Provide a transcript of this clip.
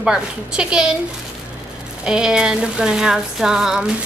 Barbecue chicken, and I'm gonna have some